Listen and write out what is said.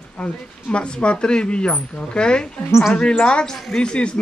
And смотри, Bianca, okay? And relax. This is.